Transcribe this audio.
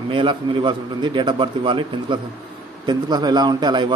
Male or female ఇవ్వాల్సి ఉంటుంది. Date of birth ఇవ్వాలి. 10th క్లాస్లో ఎలా ఉంటే అలా ఇవ్వాలి.